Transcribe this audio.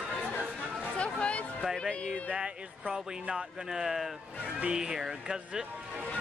So far, But I bet you that is probably not gonna be here because.